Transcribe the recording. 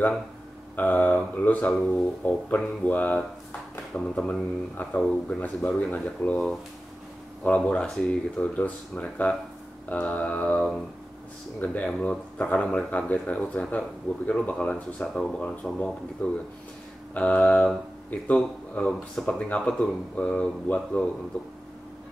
Bilang lo selalu open buat temen-temen atau generasi baru yang ngajak lo kolaborasi gitu, terus mereka nge-DM lo, terkadang mereka kaget kayak, "Oh, ternyata gue pikir lo bakalan susah atau bakalan sombong apa gitu." Itu sepenting apa tuh buat lo untuk